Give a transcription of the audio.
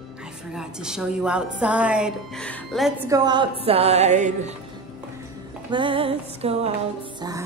I forgot to show you outside. Let's go outside. Let's go outside.